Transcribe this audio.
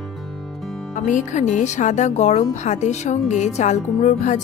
আমি এখানে সাদা গরম ভাতের সঙ্গে চাল কুমড়োর ভাজি।